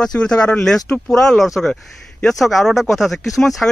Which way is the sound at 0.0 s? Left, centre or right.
Centre.